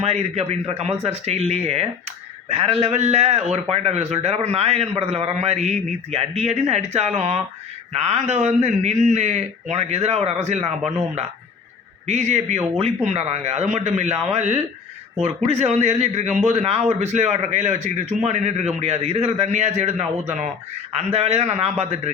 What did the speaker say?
மாதிரி இருக்குது அப்படின்ற கமல் சார் ஸ்டைல்லையே வேறு லெவலில் ஒரு point of view சொல்லிட்டார். அப்புறம் நாயகன் படத்தில் வர மாதிரி நீ அடி அடின்னு அடித்தாலும் நாங்கள் வந்து நின்று உனக்கு எதிராக ஒரு அரசியல் நாங்கள் பண்ணுவோம்டா, பிஜேபியை ஒழிப்போம்டா நாங்கள். அது மட்டும் இல்லாமல் ஒரு குடிசை வந்து எரிஞ்சிட்டு இருக்கும்போது நான் ஒரு பிஸ்லரி வாட்டர் கையில் வச்சுக்கிட்டு சும்மா நின்றுட்டு இருக்க முடியாது, இருக்கிற தண்ணியாச்சும் எடுத்து நான் ஊற்றணும். அந்த வேலையை தான் நான் பார்த்துட்டு இருக்கேன்.